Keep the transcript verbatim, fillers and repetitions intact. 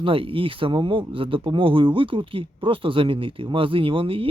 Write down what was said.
Їх самому за допомогою викрутки просто замінити. В магазині вони є.